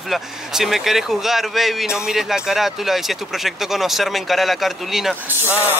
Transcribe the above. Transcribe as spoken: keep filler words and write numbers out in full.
Si me querés juzgar, baby, no mires la carátula. Y si es tu proyecto conocerme, encara la cartulina. Ah.